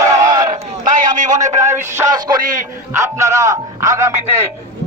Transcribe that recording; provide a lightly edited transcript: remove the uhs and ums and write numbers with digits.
তাই আমি মনে প্রায় বিশ্বাস করি আপনারা আগামীতে।